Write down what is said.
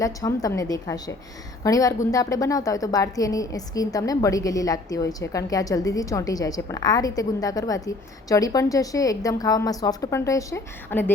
છમ તમને દેખાશે. ઘણીવાર ગુંદા આપણે બનાવતા હોય તો બહારથી એની સ્કીન તમને બળી ગયેલી લાગતી હોય છે, કારણ કે આ જલ્દીથી ચોંટી જાય છે. પણ આ રીતે ગુંદા કરવાથી ચડી પણ જશે, એકદમ ખાવામાં સોફ્ટ પણ રહેશે અને.